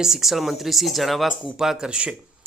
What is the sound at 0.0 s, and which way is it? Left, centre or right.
Speech, centre.